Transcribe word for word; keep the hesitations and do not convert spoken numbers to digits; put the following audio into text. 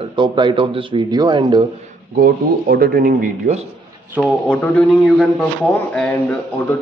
Top right of this video and uh, go to auto tuning videos. So auto tuning you can perform, and auto